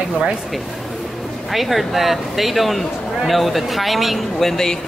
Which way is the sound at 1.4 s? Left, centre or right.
Centre.